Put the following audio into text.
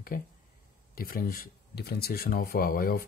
Okay, differentiation of y of